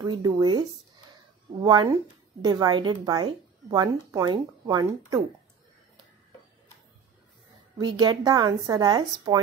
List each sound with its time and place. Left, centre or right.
0.0 s speech: centre
7.7 s speech: centre